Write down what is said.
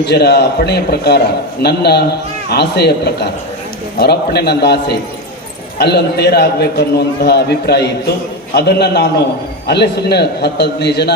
ಪೂಜ್ಯರ ಅಪ್ಪಣೆಯ ಪ್ರಕಾರ, ನನ್ನ ಆಸೆಯ ಪ್ರಕಾರ, ಅವರಪ್ಪಣೆ ನನ್ನ ಆಸೆ ಇತ್ತು, ಅಲ್ಲೊಂದು ತೇರ ಆಗಬೇಕು ಅನ್ನುವಂತಹ ಅಭಿಪ್ರಾಯ ಇತ್ತು. ಅದನ್ನು ನಾನು ಅಲ್ಲೇ ಸುಮ್ಮನೆ 10-15 ಜನ.